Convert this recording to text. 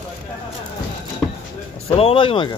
Assalomu alaykum, aka.